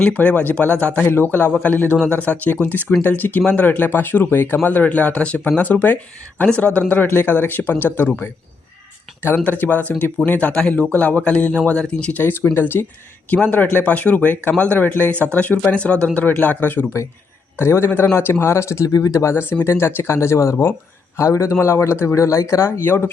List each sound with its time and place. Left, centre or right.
0.0 s speech: left
1.0 s a man's voice: left
3.4 s speech: left
3.7 s speech: left
7.0 s speech: left
9.4 s speech: left
10.5 s speech: centre
12.1 s a man's voice: left
13.3 s speech: left
16.1 s speech: left
17.6 s speech: left
18.2 s a man's voice: left
21.6 s speech: left
22.8 s a man's voice: left